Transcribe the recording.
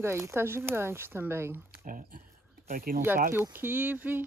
Aí tá gigante também. É. Pra quem não sabe. E aqui o kiwi.